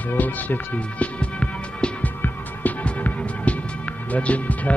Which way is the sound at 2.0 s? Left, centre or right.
Left.